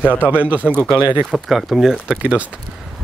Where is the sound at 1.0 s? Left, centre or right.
Right.